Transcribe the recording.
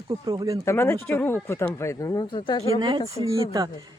Таку прогулянку. тому Та в мене тільки що руку там видно. Ну, то так кінець робить, літа.